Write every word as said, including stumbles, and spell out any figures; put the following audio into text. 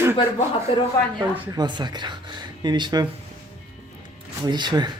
Superbohaterowania. Masakra. Mieliśmy... Mieliśmy.